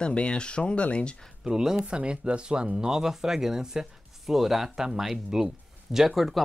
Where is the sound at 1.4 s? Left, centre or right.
Centre.